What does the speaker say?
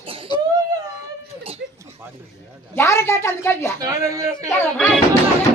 யாரை கேட்ட அந்த கேள்வியா? கேட்கலாமா?